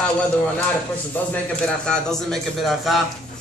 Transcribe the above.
Whether or not a person does make a beracha, doesn't make a beracha.